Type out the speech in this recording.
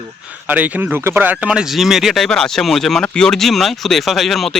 আর এইখানে ঢুকে পড়ে একটা মানে জিম এরিয়া টাইপের আছে মনে হচ্ছে, মানে পিওর জিম নয়, শুধু এক্সারসাইজের মতো।